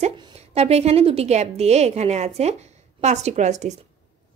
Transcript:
তারপরে এখানে দুটি গ্যাপ দিয়ে এখানে আছে 5টি ক্রস স্টিচ।